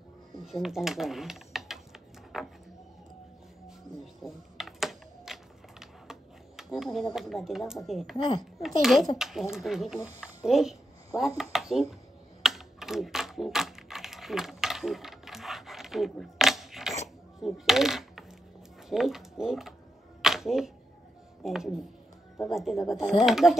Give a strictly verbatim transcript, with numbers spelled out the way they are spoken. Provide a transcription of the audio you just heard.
Você não tá na prova, né? Dois, três. Não, porque dá pra bater, dá porque. É, não tem jeito. É, não tem jeito, né? Três, quatro, cinco, cinco, cinco, cinco, cinco, cinco, cinco, seis, seis, seis, seis. É isso mesmo. Pra bater, dá pra botar. É, dois.